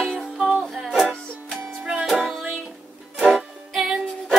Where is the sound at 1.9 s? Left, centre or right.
Centre.